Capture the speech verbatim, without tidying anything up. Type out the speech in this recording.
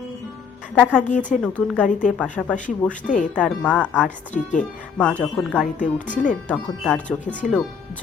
দেখা গিয়েছে নতুন গাড়িতে পাশাপাশি বসতে তার মা আর স্ত্রীকে। মা যখন গাড়িতে উঠছিলেন, তখন তার চোখে ছিল।